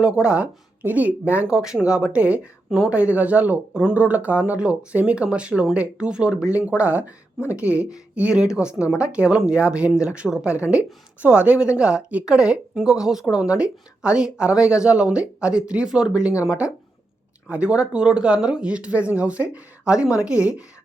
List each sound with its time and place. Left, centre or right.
0.0 s speech: centre